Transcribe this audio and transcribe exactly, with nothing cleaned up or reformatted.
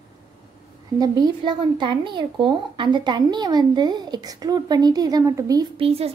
அந்த பீஃபில் கொஞ்சம் தண்ணி இருக்கும். அந்த தண்ணியை வந்து எக்ஸ்க்ளூட் பண்ணிவிட்டு இதை மட்டும் பீஃப் பீசஸ்.